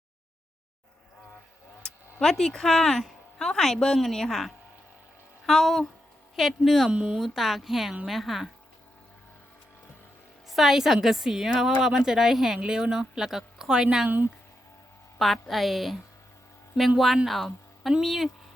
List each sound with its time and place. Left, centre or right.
1.8 s a woman's voice: centre
6.9 s a woman's voice: centre
7.2 s a woman's voice: centre
10.5 s a woman's voice: centre
15.2 s a woman's voice: centre
17.2 s a woman's voice: centre